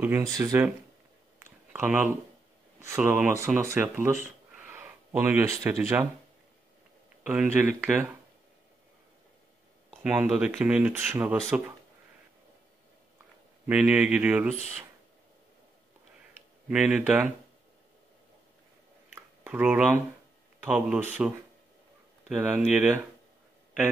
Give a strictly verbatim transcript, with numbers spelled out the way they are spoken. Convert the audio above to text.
Bugün size kanal sıralaması nasıl yapılır onu göstereceğim. Öncelikle kumandadaki menü tuşuna basıp menüye giriyoruz. Menüden program tablosu denen yere.